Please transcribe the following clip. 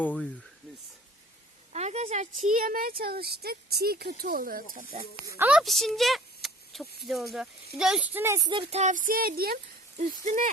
Mis. Arkadaşlar, çiğ yemeye çalıştık. Çiğ kötü oluyor tabii. Ama pişince çok güzel oldu. Bir de üstüne size bir tavsiye edeyim. Üstüne.